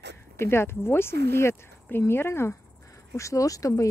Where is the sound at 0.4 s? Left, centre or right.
Left.